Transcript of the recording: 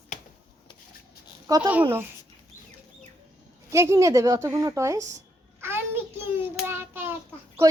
কতগুলো কে কিনে দেবে অতগুলো টয়েস? আমি কিনবো একা একা। কই?